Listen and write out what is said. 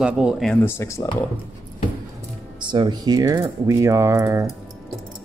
Level and the sixth level. So here we are.